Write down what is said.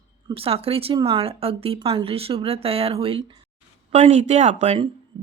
साखरेची माळ अगदी पांढरी शुभ्र तयार होईल. पण इथे आपण.